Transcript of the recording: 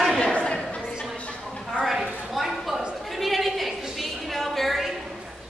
All right, wine closed. Could be anything. Could be, you know, very.